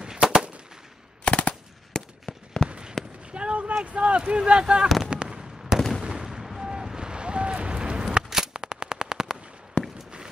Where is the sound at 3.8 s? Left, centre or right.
Right.